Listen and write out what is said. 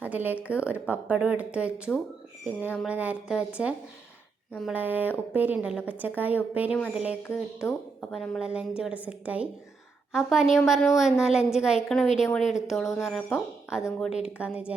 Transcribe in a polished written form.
അതിലേക്ക് ഒരു പപ്പടം എടുത്ത് വെച്ചു. പിന്നെ നമ്മൾ നേരത്തെ വെച്ച നമ്മളെ ഉപ്പേരി ഉണ്ടല്ലോ, പച്ചക്കായ ഉപ്പേരിയും അതിലേക്ക് ഇട്ടു. അപ്പോൾ നമ്മളെ ലഞ്ച് ഇവിടെ സെറ്റായി. അപ്പോൾ അനിയൻ പറഞ്ഞു എന്നാൽ ലഞ്ച് കഴിക്കണ വീഡിയോ കൂടി എടുത്തോളൂ എന്ന് പറഞ്ഞപ്പോൾ അതും കൂടി എടുക്കാമെന്ന് വിചാരിച്ചു.